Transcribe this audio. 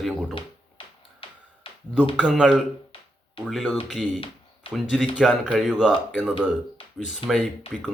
കൂട്ടും. ദുഃഖങ്ങൾ ഉള്ളിലൊതുക്കി പുഞ്ചിരിക്കാൻ കഴിയുക എന്നത് വിസ്മയിപ്പിക്കുന്ന.